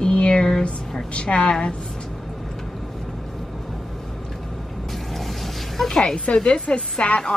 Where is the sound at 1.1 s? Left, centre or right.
Left.